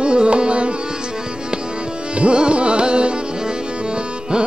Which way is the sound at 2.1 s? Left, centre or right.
Right.